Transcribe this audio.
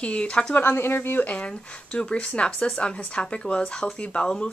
He talked about on the interview and do a brief synopsis. His topic was healthy bowel movements.